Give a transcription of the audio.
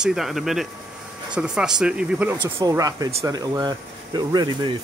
See that in a minute. So the faster, if you put it up to full rapids, then it'll really move.